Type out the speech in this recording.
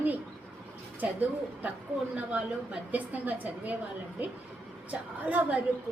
చదువు తక్కువ ఉన్న వాళ్ళు, మధ్యస్థంగా చదివే వాళ్ళండి చాలా వరకు.